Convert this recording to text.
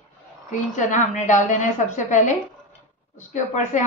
Green चना हमने डाल देना है सबसे पहले। उसके ऊपर से।